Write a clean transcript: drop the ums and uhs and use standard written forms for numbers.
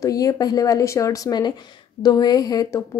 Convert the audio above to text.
तो ये पहले वाले शर्ट्स मैंने धोए हैं तो।